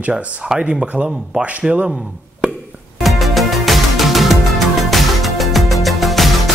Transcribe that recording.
Haydi bakalım başlayalım.